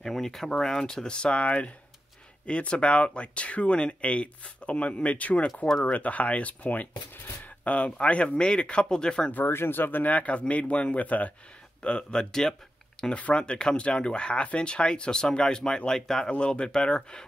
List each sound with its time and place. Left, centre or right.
0.0 s speech: centre
1.1 s speech: left
7.7 s speech: left
9.5 s speech: left
11.8 s speech: left
16.3 s speech: left